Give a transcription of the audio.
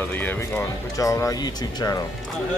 Yeah, we're gonna put y'all on our YouTube channel.